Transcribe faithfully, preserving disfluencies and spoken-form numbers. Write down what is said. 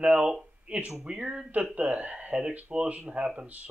Now, it's weird that the head explosion happens